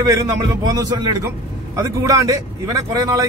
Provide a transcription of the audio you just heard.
വരും, നമ്മളിപ്പോ പോകുന്ന ദിവസം എടുക്കും. അത് കൂടാണ്ട് ഇവനെ കുറെ നാളായി.